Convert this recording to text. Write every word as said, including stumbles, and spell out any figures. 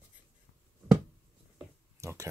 Okay.